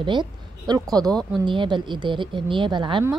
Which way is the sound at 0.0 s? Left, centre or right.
Centre.